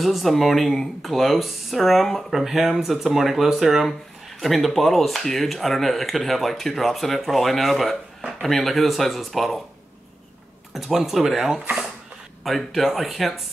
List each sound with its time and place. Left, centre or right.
0.0 s speech: centre
10.7 s speech: centre